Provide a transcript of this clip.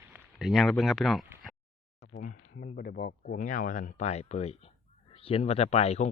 เดี๋ยวย่างไปเบิ่งครับพี่น้อง ครับผมมันบ่ได้บอกกวงยาวว่าซั่นป้ายเปย เขียนว่าแต่ป้ายโครง